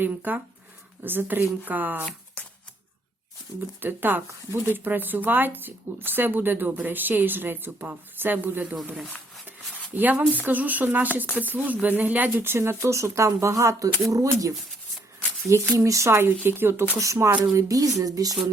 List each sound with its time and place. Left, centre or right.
0.0 s speech: right
3.8 s speech: right
9.9 s speech: right
15.4 s speech: right
16.0 s speech: right
17.0 s speech: right